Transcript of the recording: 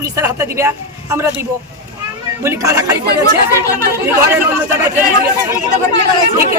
পুলিশের হাতে দিবে, আমরা দিব বলি কাড়াকাড়ি করেছে, ঘরের অন্য জায়গায় ফেলে দিয়েছে।